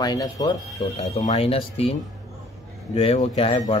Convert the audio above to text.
-4 छोटा है, तो -3 जो है वो क्या है, बड़ा।